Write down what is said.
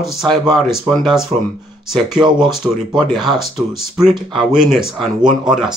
Cyber responders from SecureWorks to report the hacks to spread awareness and warn others.